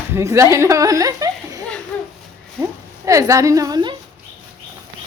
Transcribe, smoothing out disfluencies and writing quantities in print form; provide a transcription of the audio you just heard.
জানি না মানে? জানি না মানে?